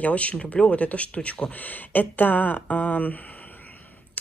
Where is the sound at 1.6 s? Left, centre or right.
Left.